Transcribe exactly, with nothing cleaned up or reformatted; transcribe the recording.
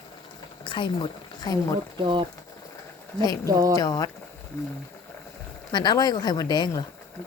ไข่หมด ไข่หมด จอด ไข่หมดจอด อืม มันอร่อยกว่าไข่มดแดงเหรอ?